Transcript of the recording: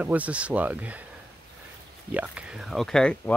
That was a slug. Yuck. Okay, well.